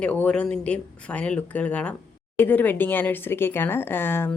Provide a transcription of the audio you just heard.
ഓരോന്നിന്റെയും ഫൈനൽ ലുക്കുകൾ കാണാം. ഇതൊരു വെഡ്ഡിങ് ആനിവേഴ്സറി കേക്കാണ്.